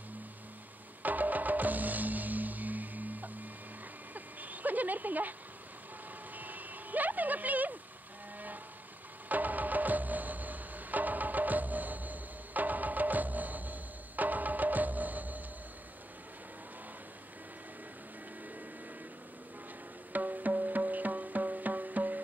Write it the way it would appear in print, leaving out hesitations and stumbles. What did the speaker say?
கொஞ்சம் நிறுத்துங்க, நிறுத்துங்க ப்ளீஸ்.